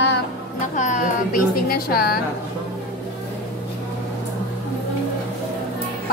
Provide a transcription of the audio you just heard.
Naka-pasting na siya.